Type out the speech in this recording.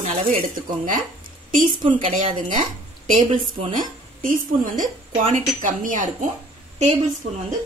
அளவு எடுத்துக்கோங்க. டீஸ்பூன் கிடையாதுங்க, table spoon. Teaspoon வந்து குவான்டிட்டி கம்மியா இருக்கும், டேபிள் ஸ்பூன் வந்து